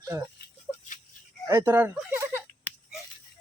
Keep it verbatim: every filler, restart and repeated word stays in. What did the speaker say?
এই তোরা।